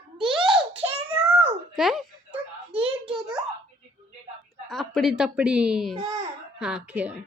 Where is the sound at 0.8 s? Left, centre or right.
Centre.